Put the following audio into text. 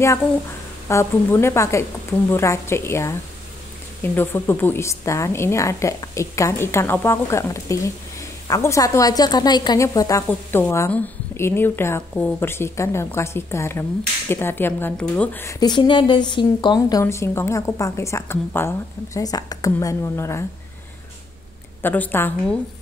Ini aku bumbunya pakai bumbu racik ya, Indofood bumbu instan. Ini ada ikan, ikan apa aku gak ngerti. Aku satu aja karena ikannya buat aku doang. Ini udah aku bersihkan dan aku kasih garam. Kita diamkan dulu. Di sini ada singkong, daun singkongnya aku pakai sak gempal, saya sak geman ngono ra. Terus tahu.